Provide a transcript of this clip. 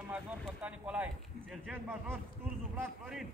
Major Costan Nicolae. Sergent Major Sturzu Vlad Florin.